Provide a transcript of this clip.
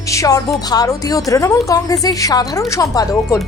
সর্বভারতীয় তৃণমূল কংগ্রেসের সাধারণ সম্পাদক।